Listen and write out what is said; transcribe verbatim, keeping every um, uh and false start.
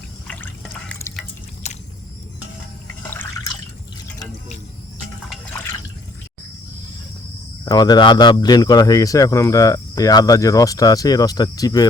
আমাদের আদা ব্লেন্ড করা হয়ে গেছে। এখন আমরা এই আদা যে রসটা আছে, এই রসটা চিপে।